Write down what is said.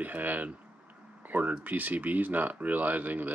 Had ordered PCBs, not realizing